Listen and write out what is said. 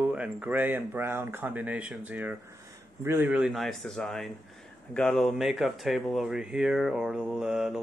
And gray and brown combinations here. Really, really nice design. I got a little makeup table over here, or a little